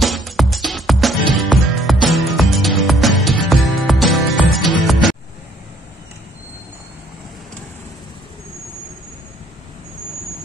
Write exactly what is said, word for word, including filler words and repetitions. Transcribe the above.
(no speech)